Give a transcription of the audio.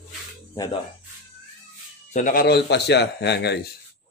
Ito. So naka-roll pa siya. Ayan guys.